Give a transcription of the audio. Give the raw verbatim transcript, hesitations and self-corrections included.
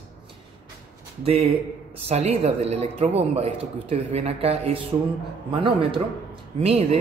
De salida de la electrobomba, esto que ustedes ven acá es un manómetro, mide.